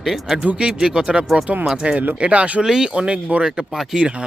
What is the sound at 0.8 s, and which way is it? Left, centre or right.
Speech, right.